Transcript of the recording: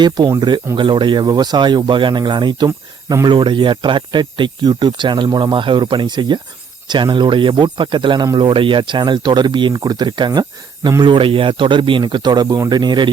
இதே போன்று உங்களுடைய விவசாய உபகரணங்கள் அனைத்தும் நம்மளுடைய tractor tech YouTube channel மூலமாக விற்பனை செய்ய சேனலுடைய போட் பக்கத்தில் நம்மளுடைய சேனல் தொடர்பு எண் கொடுத்துருக்காங்க. நம்மளுடைய தொடர்பு எண்ணுக்கு தொடர்பு கொண்டு நேரடி.